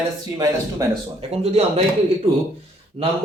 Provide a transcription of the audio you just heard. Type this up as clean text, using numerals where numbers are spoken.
-3 -2 -1। এখন যদি আমরা একটু একটু নাম্বার।